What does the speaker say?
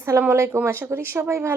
আসসালামু আলাইকুম, আশা করি সবাই ভালো।